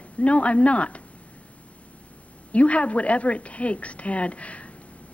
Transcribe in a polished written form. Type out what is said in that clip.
No, I'm not. You have whatever it takes, Tad.